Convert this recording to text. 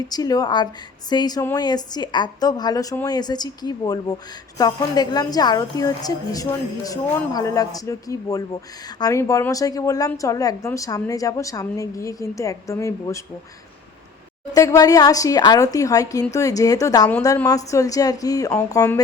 ছিল আর সেই সময় এসছি, এত ভালো সময় এসেছি কি বলবো। তখন দেখলাম যে আরতি হচ্ছে, ভীষণ ভীষণ ভালো লাগছিল কি বলবো। আমি বরমশাইকে বললাম চলো একদম সামনে যাব, সামনে গিয়ে কিন্তু একদমই বসবো। প্রত্যেকবারই আসি আরতি হয়, কিন্তু যেহেতু দামোদর মাস চলছে আর কি, কম।